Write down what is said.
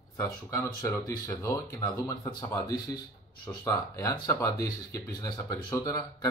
Θα σου κάνω τις ερωτήσεις εδώ και να δούμε αν θα τις απαντήσεις σωστά. Εάν τις απαντήσεις και πεις ναι στα περισσότερα,